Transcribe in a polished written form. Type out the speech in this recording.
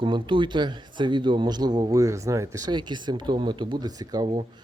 Коментуйте це відео, можливо, ви знаєте ще якісь симптоми, то буде цікаво.